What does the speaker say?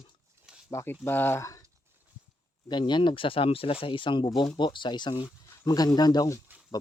Bakit ba ganyan nagsasama sila sa isang bubong po, sa isang maganda daw.